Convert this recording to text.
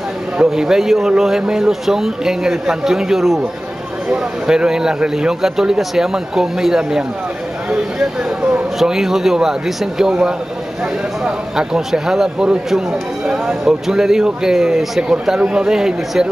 Los Ibeyos o los gemelos son en el panteón Yoruba, pero en la religión católica se llaman Cosme y Damián. Son hijos de Obá. Dicen que Obá, aconsejada por Ochún, Ochún le dijo que se cortara una oreja y le hiciera